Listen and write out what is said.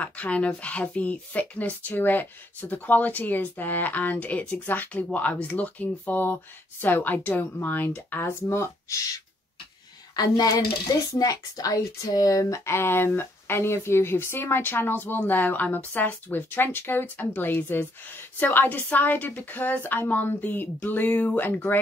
Kind of heavy thickness to it, so the quality is there and it's exactly what I was looking for, so I don't mind as much. And then this next item, any of you who've seen my channels will know I'm obsessed with trench coats and blazers. So I decided, because I'm on the blue and grey